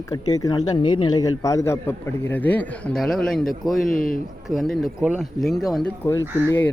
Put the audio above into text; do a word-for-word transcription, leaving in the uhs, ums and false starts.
கட்டி வைக்கிறதுனால தான் நீர்நிலைகள் பாதுகாக்கப்படுகிறது. அந்த அளவில் இந்த கோயிலுக்கு வந்து இந்த குளம் லிங்கம் வந்து கோயிலுக்குள்ளேயே.